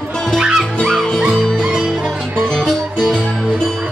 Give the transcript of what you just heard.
(no speech)